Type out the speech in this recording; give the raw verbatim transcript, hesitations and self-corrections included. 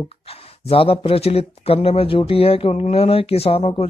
ज़्यादा प्रचलित करने में जुटी है कि उन्होंने किसानों को।